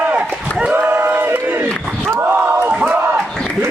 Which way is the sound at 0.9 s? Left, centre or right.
Right.